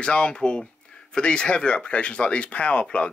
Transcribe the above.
Example, for these heavier applications like these power plugs,